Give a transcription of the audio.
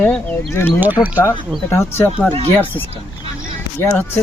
যে মোটরটা, এটা হচ্ছে আপনার gear system. Gear হচ্ছে।